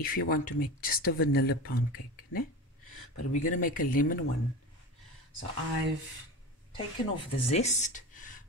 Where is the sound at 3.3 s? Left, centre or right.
Left.